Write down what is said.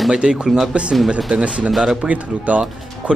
ꯃꯩꯇꯩ ꯈꯨꯜ ꯉꯥꯛꯄꯁꯤꯡꯒꯤ ꯃꯊꯛꯇ ꯉꯁꯤ ꯂꯥꯟꯗꯥꯔꯛꯄꯒꯤ ꯊꯧꯗꯣꯛꯇ ꯈꯨꯟ।